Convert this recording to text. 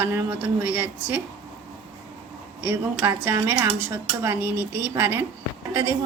মতন হয়ে যাচ্ছে। এরকম কাঁচা আমের আমসত্ত্ব বানিয়ে নিতেই পারেন। এটা দেখুন।